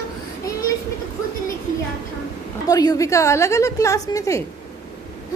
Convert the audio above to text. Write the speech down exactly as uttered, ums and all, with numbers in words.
English में तो खुद लिख लिया था। और युविका अलग अलग क्लास में थे?